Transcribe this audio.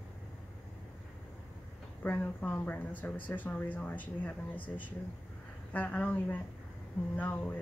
Brand new phone, brand new service. There's no reason why I should be having this issue. I don't even know.